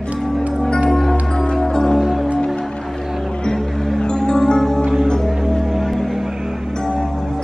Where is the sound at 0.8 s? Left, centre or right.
Centre.